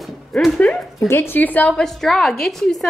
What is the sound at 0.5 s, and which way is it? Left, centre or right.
Speech, centre.